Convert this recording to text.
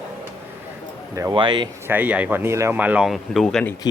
เดี๋ยวไว้ใช้ใหญ่กว่านี้แล้วมาลองดูกันอีกที